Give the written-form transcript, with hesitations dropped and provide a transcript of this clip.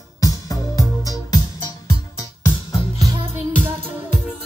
And having gotten through.